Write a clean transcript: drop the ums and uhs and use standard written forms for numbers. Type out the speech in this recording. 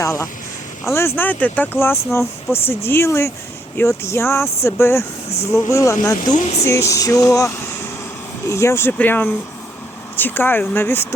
Але, знаєте, так класно посиділи, і от я себе зловила на думці, що я вже прям чекаю на вівторок.